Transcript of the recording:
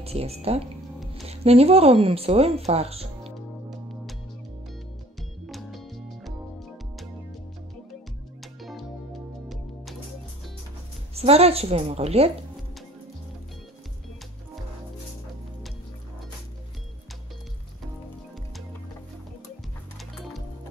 Тесто. На него ровным слоем фарш. Сворачиваем рулет.